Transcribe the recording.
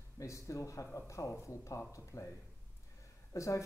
may still have a powerful part to play. As I've